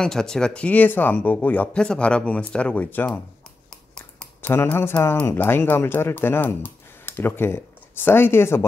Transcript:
자체가 뒤에서 안 보고 옆에서 바라보면서 자르고 있죠. 저는 항상 라인감을 자를 때는 이렇게 사이드에서.